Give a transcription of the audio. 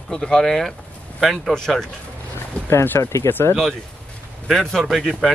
आपको दिखा रहे हैं पैंट और shirt. Pant shirt, ठीक है सर। लो जी, 150 रुपए की पैंट।